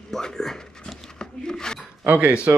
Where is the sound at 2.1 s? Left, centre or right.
Right.